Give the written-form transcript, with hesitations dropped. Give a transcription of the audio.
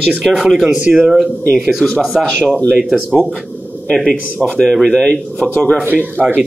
Which is carefully considered in Jesús Vasallo's latest book, Epics of the Everyday, Photography,